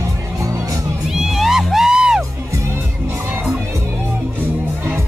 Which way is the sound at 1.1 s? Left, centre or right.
Centre.